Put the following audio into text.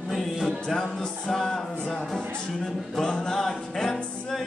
Me down the size I shouldn't, but I can't say.